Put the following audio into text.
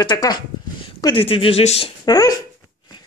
Така, куди ти біжиш? А?